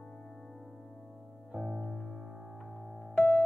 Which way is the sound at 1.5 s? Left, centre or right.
Centre.